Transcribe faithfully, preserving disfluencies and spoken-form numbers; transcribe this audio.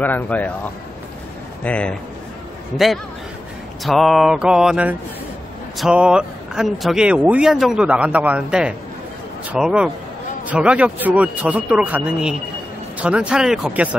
거라는 거예요. 네. 근데 저거는 저 한 저게 오 위안 정도 나간다고 하는데 저거 저 가격 주고 저 속도로 가느니 저는 차라리 걷겠어요.